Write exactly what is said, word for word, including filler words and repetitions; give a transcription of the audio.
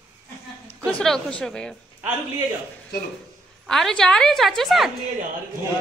खुश रहो खुश रहो भैया। आरू लिए जाओ, चलो। आरू जा रही हो चाचू साथ? लिए जाओ।